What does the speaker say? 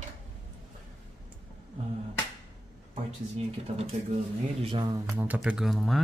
A partezinha que tava pegando nele já não tá pegando mais.